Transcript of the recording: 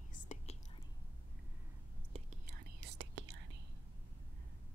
Sticky honey. Sticky honey, sticky honey.